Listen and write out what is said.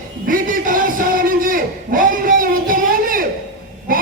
BT కళాశాల నుంచి home rule ఉద్యమాన్ని.